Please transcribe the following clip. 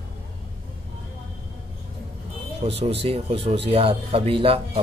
खुसूसी खसूसियात, कबीला।